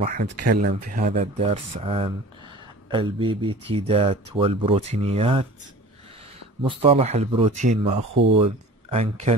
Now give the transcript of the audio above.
راح نتكلم في هذا الدرس عن البيبتيدات والبروتينيات. مصطلح البروتين مأخوذ عن كلمة.